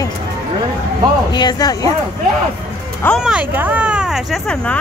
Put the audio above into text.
Really? Oh. You guys know? Yeah. Oh, yes. Oh my gosh, that's a nice.